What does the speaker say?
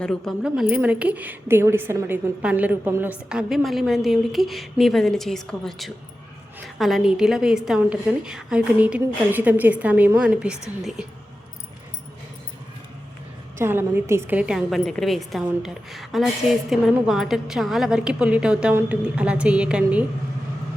రూపంలో మళ్ళీ మనకి దేవుడు ఇస్తారన్నమాట. పండ్ల రూపంలో వస్తాయి. అవి మళ్ళీ మనం దేవుడికి నివేదన చేసుకోవచ్చు. అలా నీటిలో వేస్తూ ఉంటారు కానీ ఆ యొక్క నీటిని కలుషితం చేస్తామేమో అనిపిస్తుంది. చాలామంది తీసుకెళ్ళి ట్యాంక్ బండ్ దగ్గర వేస్తూ ఉంటారు. అలా చేస్తే మనము వాటర్ చాలా వరకు పొల్యూట్ అవుతూ ఉంటుంది. అలా చేయకండి.